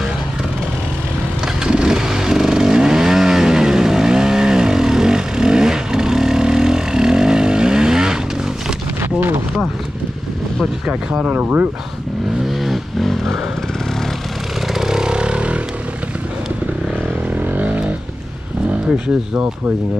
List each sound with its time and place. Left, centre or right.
1.6 s vehicle: centre
11.1 s speech: right
12.6 s vehicle: centre
14.7 s vehicle: centre; by 15.6 s right
17.4 s vehicle: right